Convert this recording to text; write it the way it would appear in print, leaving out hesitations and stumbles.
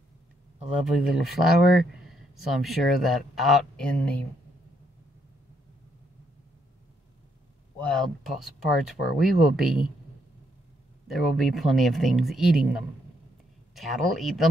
A lovely little flower, so I'm sure that out in the wild parts where we will be, there will be plenty of things eating them. Cattle eat them.